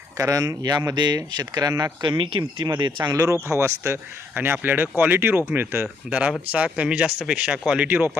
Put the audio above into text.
कारण यामध्ये शेतकऱ्यांना कमी किमतीमध्ये चांगलं रोप हवं असतं आणि आपल्याकडं क्वालिटी रोप मिळतं. दराचा कमी जास्तपेक्षा क्वालिटी रोप.